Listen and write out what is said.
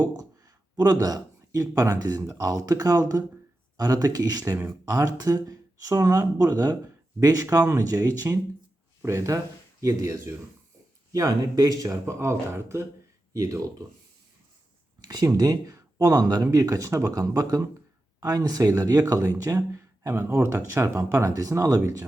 Burada ilk parantezimde 6 kaldı. Aradaki işlemim artı. Sonra burada 5 kalmayacağı için buraya da 7 yazıyorum. Yani 5 çarpı 6 artı 7 oldu. Şimdi olanların birkaçına bakalım. Bakın, aynı sayıları yakalayınca hemen ortak çarpan parantezini alabileceğim.